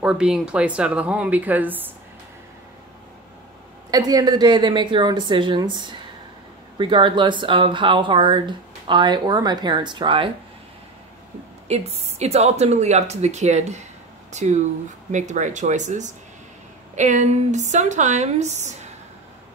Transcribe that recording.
Or being placed out of the home, because at the end of the day, they make their own decisions, regardless of how hard I or my parents try. It's ultimately up to the kid to make the right choices. And sometimes